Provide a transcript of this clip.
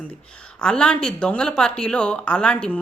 అలాంటి దొంగల పార్టీలో అలాంటి.